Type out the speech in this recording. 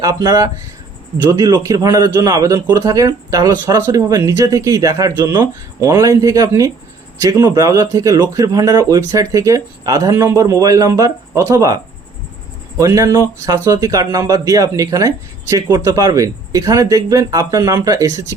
আপনারা যদি লক্ষ্মীর ভাণ্ডারের জন্য আবেদন করে থাকেন, তাহলে সরাসরিভাবে নিজে থেকেই দেখার জন্য অনলাইন থেকে আপনি যে কোনো ব্রাউজার থেকে লক্ষ্মীর ভাণ্ডারের ওয়েবসাইট থেকে আধার নম্বর, মোবাইল নাম্বার অথবা অন্যান্য স্বাস্থ্যসাথী কার্ড নাম্বার দিয়ে আপনি এখানে চেক করতে পারবেন। এখানে দেখবেন আপনার নামটা এসেছে।